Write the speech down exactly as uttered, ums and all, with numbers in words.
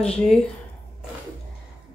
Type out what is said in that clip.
Manje.